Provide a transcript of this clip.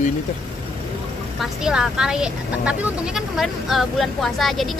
Ini teh. Pastilah, karena tapi untungnya kan kemarin bulan puasa, jadi.